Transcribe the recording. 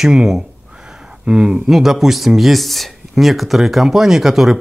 Почему? Ну, допустим, есть некоторые компании, которые